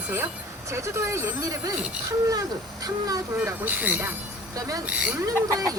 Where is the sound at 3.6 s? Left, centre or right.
Right.